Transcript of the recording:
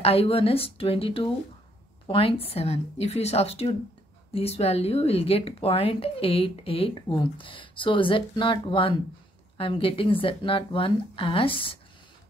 I1 is 22.7. If you substitute this value, you will get 0.88 ohm. So Z01, I am getting Z01 as